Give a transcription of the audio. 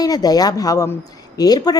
దయాభావం ఏర్పడ.